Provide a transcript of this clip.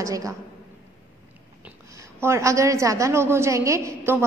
जाएगा। और अगर ज़्यादा लोग हो जाएंगे तो।